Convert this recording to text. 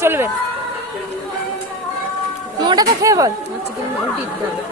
চলবে। মোমোটা তো খেয়ে বল। চিকেন।